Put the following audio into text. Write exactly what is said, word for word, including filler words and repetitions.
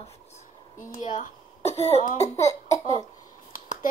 Yeah. Um, well,